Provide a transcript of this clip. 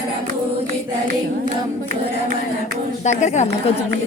దగ్గరకు రమ్మా కొంచెం.